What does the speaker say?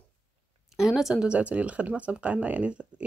هنا تندوز عاوتاني للخدمة، تنبقى هنا يعني.